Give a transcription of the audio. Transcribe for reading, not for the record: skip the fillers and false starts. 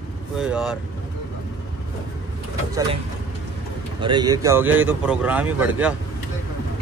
ओ यार चलें। अरे ये क्या हो गया, ये तो प्रोग्राम ही बढ़ गया।